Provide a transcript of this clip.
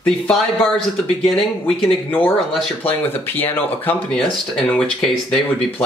The 5 bars at the beginning we can ignore unless you're playing with a piano accompanist, in which case they would be